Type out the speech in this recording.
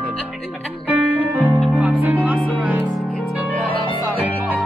Glass of red. Oh, sorry.